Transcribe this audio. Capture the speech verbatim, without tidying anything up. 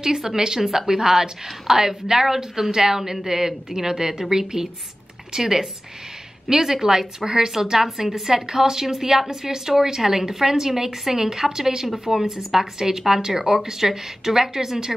Submissions that we've had, I've narrowed them down in the, you know, the, the repeats to this. Music, lights, rehearsal, dancing, the set, costumes, the atmosphere, storytelling, the friends you make, singing, captivating performances, backstage banter, orchestra, director's interpretation.